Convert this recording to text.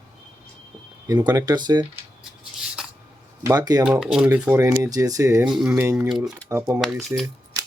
એનું કનેક્ટર છે. બાકી આમાં ઓનલી ફોર એની જે છે મેન્યુઅલ આપવામાં આવી છે.